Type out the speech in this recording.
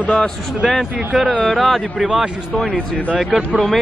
Da so študenti kar radi pri vaši stojnici, da je kar promet.